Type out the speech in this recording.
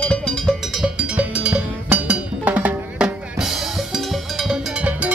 (no speech)